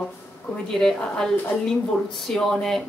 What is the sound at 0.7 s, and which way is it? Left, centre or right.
A woman's voice, centre.